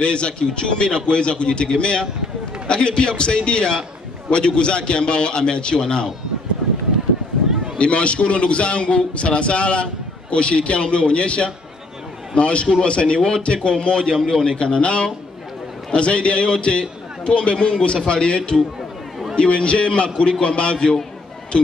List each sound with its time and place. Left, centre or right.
0.0 s a man's voice: left
7.7 s a man's voice: left